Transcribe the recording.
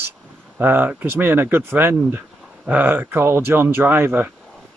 Because me and a good friend called John Driver,